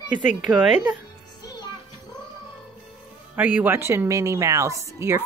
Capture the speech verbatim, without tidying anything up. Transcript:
Is it good? Are you watching Minnie Mouse, your